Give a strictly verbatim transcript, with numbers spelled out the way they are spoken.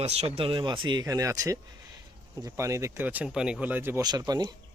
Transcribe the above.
মাছ, সব ধরনের মাছই এখানে আছে। যে পানি দেখতে পাচ্ছেন, পানি ঘোলায় যে বর্ষার পানি।